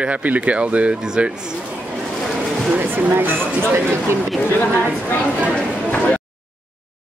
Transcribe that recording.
Very happy look at all the desserts. So that's a nice aesthetic baked donut.